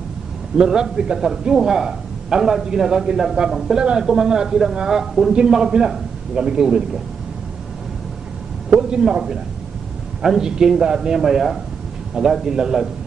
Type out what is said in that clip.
من ربك ترجوها. An ga jigina ga gillan kaman. Sele ga ko mangana ti danga, kunti maxa fina. Ga mi ke wure ke. Kunti maxa fina. An jikken ga nema ya, a ga gilla Allah.